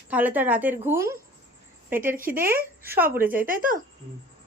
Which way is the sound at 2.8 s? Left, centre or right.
Centre.